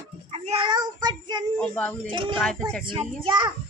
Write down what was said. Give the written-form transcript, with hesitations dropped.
अब चलो ऊपर। और बाबू देखो काय पे चढ़ रही है।